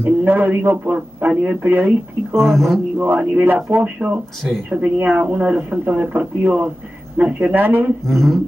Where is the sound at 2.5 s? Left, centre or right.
Centre.